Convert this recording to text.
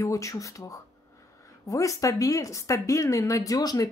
Его чувствах. Вы стабильный, надежный.